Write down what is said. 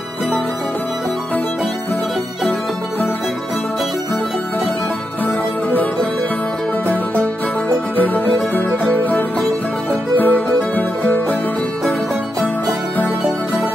(no speech)